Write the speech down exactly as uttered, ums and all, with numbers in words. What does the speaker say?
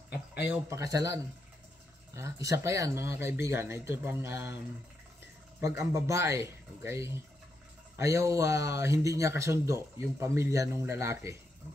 At ayaw pakasalan. Ha? Isa pa yan, mga kaibigan, ito pang um, pag ang babae, okay, ayaw, uh, hindi niya kasundo yung pamilya ng lalaki.